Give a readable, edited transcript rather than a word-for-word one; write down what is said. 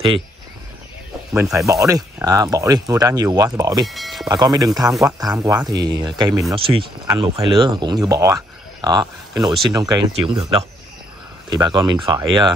Thì mình phải bỏ đi, bỏ đi, nuôi trái nhiều quá thì bỏ đi. Bà con mới đừng tham quá, tham quá thì cây mình nó suy, ăn một hai lứa cũng như bỏ à. Đó, cái nội sinh trong cây nó chịu không được đâu. Thì bà con mình phải.